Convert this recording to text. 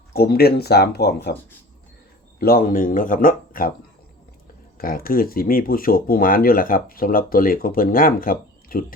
กลมเด่น3พร้อมครับ ล่องหนึ่งเนาะครับเนาะครับ ก็คือสิมีผู้โชคผู้หมานอยู่ล่ะครับสำหรับตัวเลขของเพิ่นงามครับชุด